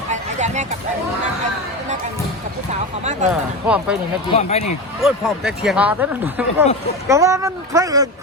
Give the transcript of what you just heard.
อาจารย์แม่กับอันนักกันกับผู้สาวเขามาก เออพร้อมไปนี่แม่กี้ พร้อมไปนี่ โอ้ยพร้อมแต่เที่ยง ตาเท่านั้นก็ว่ามันพระเอก